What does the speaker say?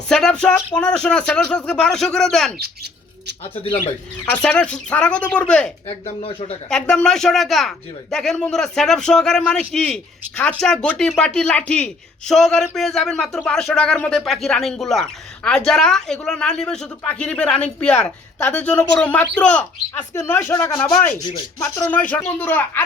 Set up সব 1500 না, set up আজকে 1200 করে দেন। আচ্ছা, দিলাম ভাই। আর সেট আপ সারা কত পড়বে? একদম 900 টাকা। একদম 900 টাকা। জি ভাই। দেখেন বন্ধুরা, সেট আপ সহকারে মানে কি, খাঁচা, গটি, বাটি, লাঠি সহকারে পেয়ে যাবেন মাত্র 1200 টাকার মধ্যে পাখি রানিংগুলা। আর যারা এগুলো না নেবে, শুধু পাখি নেবে রানিং পেয়ার, তাদের জন্য পড়বে মাত্র আজকে 900 টাকা না ভাই? জি ভাই। মাত্র 900 বন্ধুরা।